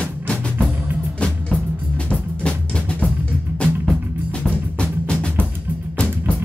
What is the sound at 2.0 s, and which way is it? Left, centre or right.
Music, left.